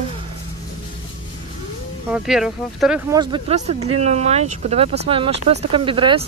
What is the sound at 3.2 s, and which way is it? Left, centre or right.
Speech, centre.